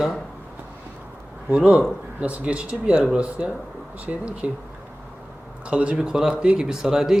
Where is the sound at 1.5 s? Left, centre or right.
Right.